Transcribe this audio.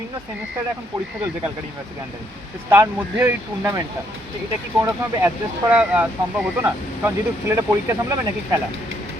বিভিন্ন সেমিস্টারে এখন পরীক্ষা চলছে ক্যালকাটা ইউনিভার্সিটির আন্ডারে, তো তার মধ্যে এই টুর্নামেন্টটা, তো এটা কি কোনো রকমভাবে অ্যাডজাস্ট করা সম্ভব হতো না? কারণ যেহেতু ছেলেটা পরীক্ষা সামলাবে নাকি খেলা?